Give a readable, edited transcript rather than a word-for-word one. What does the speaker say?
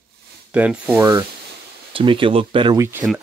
Then to make it look better, we can